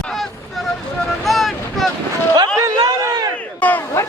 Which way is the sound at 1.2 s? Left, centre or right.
Centre.